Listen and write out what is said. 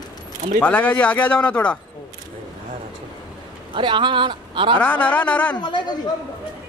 मलाइका जी आगे आ जाओ ना थोड़ा। अरे हाँ। अरहान अरहान अरहान।